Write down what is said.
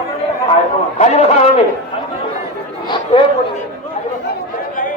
खाली बसा तुम्ही.